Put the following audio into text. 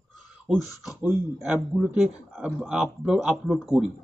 ওই অ্যাপগুলোতে আপলোড করি।